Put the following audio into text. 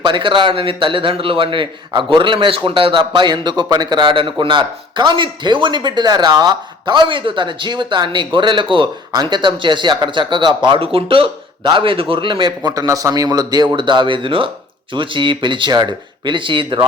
పనికిరాడని తల్లిదండ్రులు వాడిని ఆ గొర్రెలు మేసుకుంటారు తప్ప ఎందుకు పనికిరాడనుకున్నారు. కానీ దేవుని బిడ్డలారా, దావీదు తన జీవితాన్ని గొర్రెలకు అంకితం చేసి అక్కడ చక్కగా పాడుకుంటూ దావీదు గొర్రెలు మేపుకుంటున్న సమయంలో దేవుడు దావీదును చూచి పిలిచాడు. పిలిచి